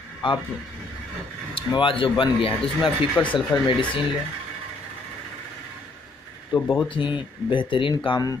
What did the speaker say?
आप मवाद जो बन गया है तो उसमें आप hepar sulphur medicine लें तो बहुत ही बेहतरीन काम।